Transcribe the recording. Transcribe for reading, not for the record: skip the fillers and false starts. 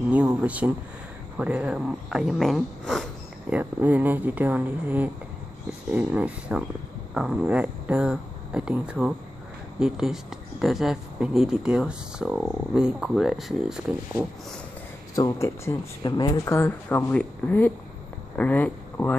New version for the Iron Man. Yep, really nice detail on this head. It's nice some reactor, I think so. Details does have many details, so really cool actually. It's kind of cool. So Captain America come with red, red, white.